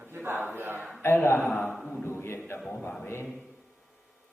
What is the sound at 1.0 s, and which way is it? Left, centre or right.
A man's voice, left.